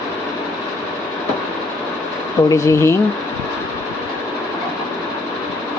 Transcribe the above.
थोडीशी हिंग.